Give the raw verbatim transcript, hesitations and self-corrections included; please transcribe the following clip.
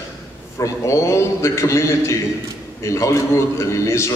From all the community in Hollywood and in Israel.